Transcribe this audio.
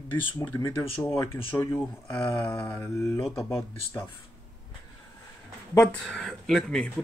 This multimeter so I can show you a lot about this stuff. But let me put